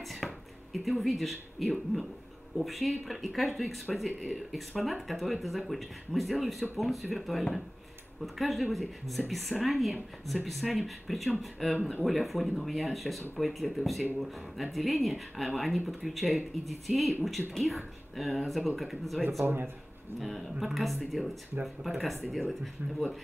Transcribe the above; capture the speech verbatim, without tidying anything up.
И ты увидишь и общие, и каждый экспози... экспонат, который ты закончишь. Мы сделали все полностью виртуально. Вот каждый музей с описанием, с описанием. Причем э, Оля Афонина у меня сейчас руководитель этого всего отделения, они подключают и детей, учат их, э, забыл, как это называется. Заполнять. Вот, э, подкасты делать. Да, подкасты, подкасты делать. Вот.